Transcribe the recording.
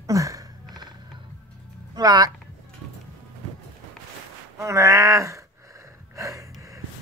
Right.